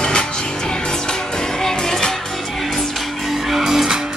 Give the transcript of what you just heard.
She danced with the wind, dance with the wind.